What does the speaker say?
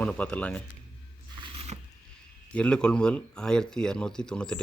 ஒன்று பார்த்துடலாங்க. எள்ளு கொள்முதல் 1298.